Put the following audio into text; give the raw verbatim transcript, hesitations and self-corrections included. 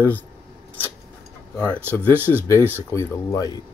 All right, so this is basically the light.